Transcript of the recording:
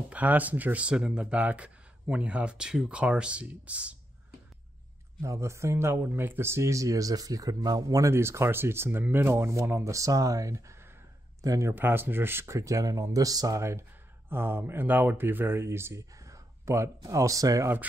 Passengers sit in the back when you have two car seats. Now the thing that would make this easy is if you could mount one of these car seats in the middle and one on the side, then your passengers could get in on this side, and that would be very easy. But I'll say I've